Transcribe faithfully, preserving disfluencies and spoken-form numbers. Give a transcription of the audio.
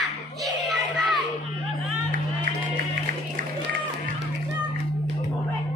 Ini.